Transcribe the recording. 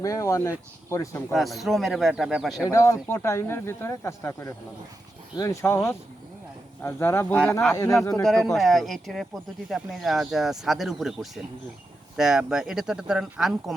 অনেক পরিশ্রম করা লাগে। শ্রমের একটা ব্যাপার স্যাপার আছে। এটা অল্প টাইমের ভিতরে কাজটা করে ফেলানো সহজ, আর যারা বোঝে না এদের জন্য একটু আপনার তো ধরেন কষ্ট। এই ট্রে পদ্ধতিতে আপনি ছাদের উপরে করছেন, তা এটা তো একটা ধরেন আনকমন।